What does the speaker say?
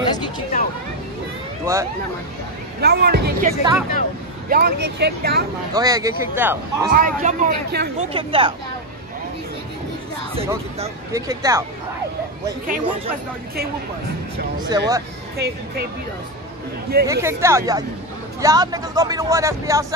Let's get kicked out. What? Never mind. Y'all want to get kicked out? Y'all want to get kicked out? Go ahead, get kicked out. All right, jump on the camera. Who kicked out? Get kicked out. Get kicked out. Wait, you can't whoop us though. You can't whoop us. You said what? You can't beat us. Yeah, get kicked out. Y'all niggas gonna be the one that's be outside.